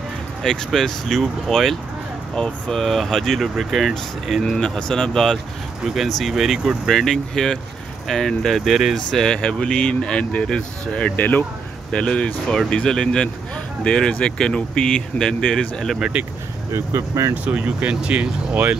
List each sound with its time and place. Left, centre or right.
0.4 s speech: centre
11.1 s speech: left; by 16.0 s centre
16.0 s speech: centre
16.7 s speech: right
17.3 s speech: centre